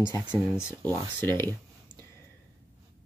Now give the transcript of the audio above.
Texans lost today.